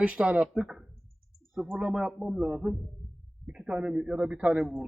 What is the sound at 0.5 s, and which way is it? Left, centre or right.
Speech, centre.